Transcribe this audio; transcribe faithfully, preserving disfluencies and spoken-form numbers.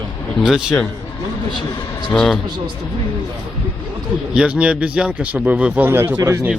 Зачем? Молодой человек, скажите, А. пожалуйста, вы откуда? Я же не обезьянка, чтобы выполнять упражнения.